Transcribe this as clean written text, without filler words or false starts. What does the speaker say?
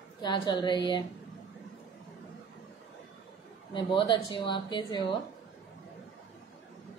क्या चल रही है? मैं बहुत अच्छी हूँ, आप कैसे हो?